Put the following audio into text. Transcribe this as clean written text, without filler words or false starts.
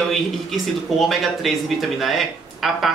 Enriquecido com ômega 3 e vitamina E, a